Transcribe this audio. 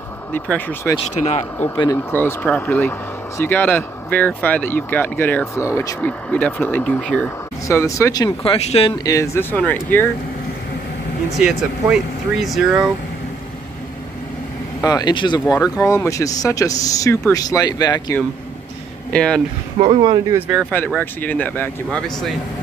the pressure switch to not open and close properly. So you gotta verify that you've got good airflow, which we definitely do here. So the switch in question is this one right here. You can see it's a 0.30 inches of water column, which is such a super slight vacuum. And what we want to do is verify that we're actually getting that vacuum. Obviously,